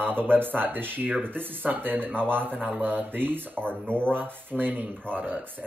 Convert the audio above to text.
The website this year, but this is something that my wife and I love. These are Nora Fleming products.